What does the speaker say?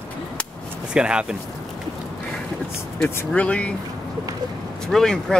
It's gonna happen. It's really impressive.